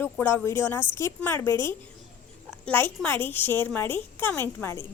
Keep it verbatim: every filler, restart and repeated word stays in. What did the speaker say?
ಕೂಡ ವಿಡಿಯೋನ ಸ್ಕಿಪ್ ಮಾಡಬೇಡಿ, ಲೈಕ್ ಮಾಡಿ, ಶೇರ್ ಮಾಡಿ, ಕಮೆಂಟ್ ಮಾಡಿ.